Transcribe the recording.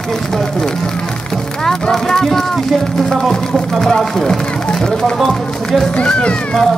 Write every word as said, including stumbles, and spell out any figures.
Pięć metrów. Prawie pięć tysięcy zawodników na trasie. Rekordowy trzydziesty trzeci maraton.